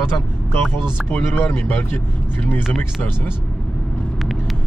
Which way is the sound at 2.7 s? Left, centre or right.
Left.